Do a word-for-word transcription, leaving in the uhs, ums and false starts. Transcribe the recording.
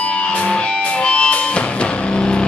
(no speech)